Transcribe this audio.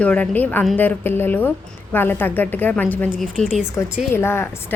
చూడండి, అందరు పిల్లలు వాళ్ళ తగ్గట్టుగా మంచి మంచి గిఫ్ట్లు తీసుకొచ్చి ఇలా.